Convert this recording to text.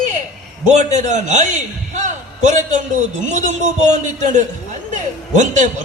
ಬೋಟೆದ ನಾಯಿ ಕೊರೆತೊಂಡು ದುಂಬು ದುಂಬು ಪೋಂದಿತ್ತಂಡು. ಒಂತೆ.